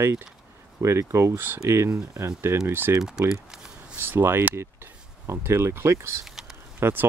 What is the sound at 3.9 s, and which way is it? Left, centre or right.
Speech, right.